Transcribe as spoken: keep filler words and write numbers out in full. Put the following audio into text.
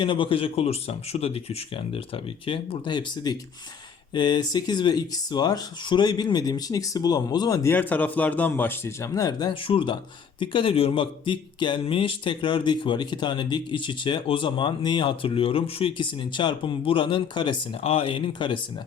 Bakacak olursam şu da dik üçgendir tabii ki. Burada hepsi dik. sekiz ve x var. Şurayı bilmediğim için x'i bulamam. O zaman diğer taraflardan başlayacağım. Nereden? Şuradan. Dikkat ediyorum, bak dik gelmiş, tekrar dik var. İki tane dik iç içe. O zaman neyi hatırlıyorum? Şu ikisinin çarpımı buranın karesine. A E'nin karesine.